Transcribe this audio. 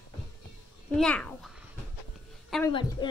Now, everybody.